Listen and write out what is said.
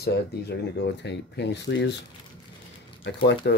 Said these are going to go in panty sleeves. I collect